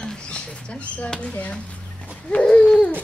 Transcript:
She says, don't slow me down.